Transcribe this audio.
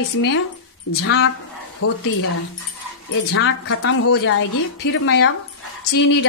इसमें झाग होती है, ये झाग खत्म हो जाएगी। फिर मैं अब चीनी।